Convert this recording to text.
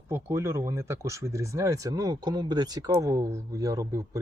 По кольору вони також відрізняються. Ну, кому буде цікаво, я робив.